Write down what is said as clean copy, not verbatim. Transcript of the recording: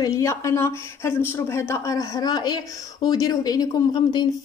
عليا أنا هذا المشروب هذا راه رائع، وديروه بعينيكم مغمضين.